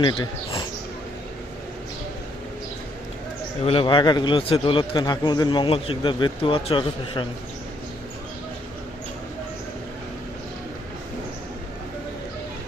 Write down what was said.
মিনিটে। এগুলো ভায়াঘাটগুলো হচ্ছে দৌলত খান, হাকিমুদ্দিন, মঙ্গল শিকদার, বেতুয়া, চরফ্যাশন।